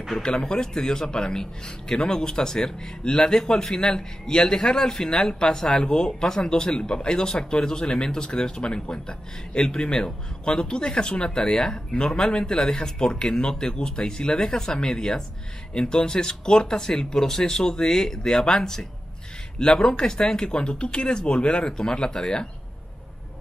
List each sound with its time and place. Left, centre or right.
0.2 s a man's voice: left